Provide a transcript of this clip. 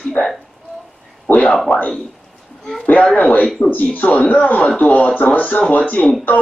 期待，不要怀疑，不要认为自己做那么多，怎么生活境都。